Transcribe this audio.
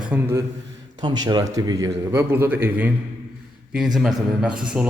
Yaxındır, tam şəraitli bir yerdir. Və burada da evin birinci mərtəbəyə məxsus olan.